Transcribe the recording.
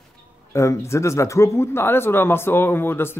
Sind das Naturputen alles oder machst du auch irgendwo, dass du